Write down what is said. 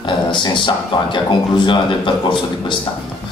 sensato anche a conclusione del percorso di quest'anno.